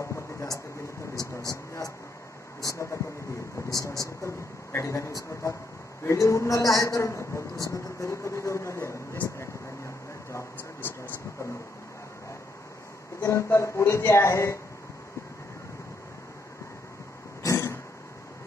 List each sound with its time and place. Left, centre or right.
0.0 s a sound: left
1.5 s speech: left
13.2 s speech: left
17.4 s throat clearing: left